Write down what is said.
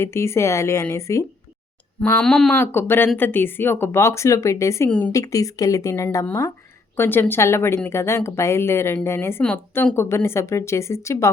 తీసేయాలి అనేసి. మా అమ్మమ్మ కొబ్బరి అంతా తీసి ఒక బాక్స్లో పెట్టేసి ఇంటికి తీసుకెళ్ళి తినండి అమ్మ, కొంచెం చల్లబడింది కదా ఇంక బయలుదేరండి అనేసి మొత్తం కొబ్బరిని సపరేట్ చేసి ఇచ్చి.